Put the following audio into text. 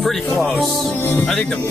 Pretty close. I think the